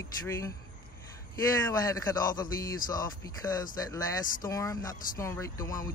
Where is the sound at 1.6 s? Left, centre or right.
Centre.